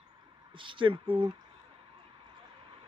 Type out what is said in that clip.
Simple.